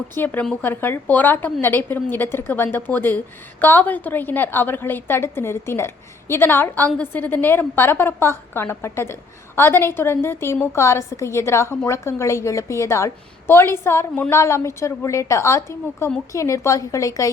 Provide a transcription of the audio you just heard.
முக்கிய பிரமுகர்கள் போராட்டம் நடைபெறும் இடத்திற்கு வந்தபோது காவல்துறையினர் அவர்களை தடுத்து நிறுத்தினர். இதனால் அங்கு சிறிது நேரம் பரபரப்பாக காணப்பட்டது. அதனைத் தொடர்ந்து திமுக அரசுக்கு எதிராக முழக்கங்களை எழுப்பியதால் போலீசார் முன்னாள் அமைச்சர் உள்ளிட்ட அதிமுக முக்கிய நிர்வாகிகளை கைது.